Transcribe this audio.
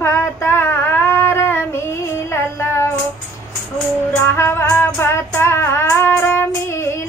भतार मिलल हो, बौराहवा भतार मिल।